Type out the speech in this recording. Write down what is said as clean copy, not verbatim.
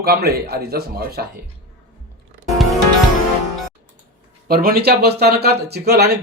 कांबळे आदीचा समावेश आहे. परभणीच्या बसस्थानकात चिखल आणि